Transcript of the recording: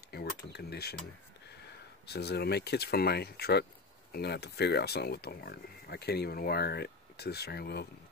In working condition. Since it'll make kits from my truck, I'm gonna have to figure out something with the horn. I can't even wire it to the steering wheel.